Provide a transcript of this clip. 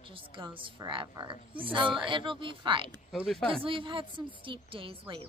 Just goes forever. So it'll be fine. It'll be fine. Because we've had some steep days lately.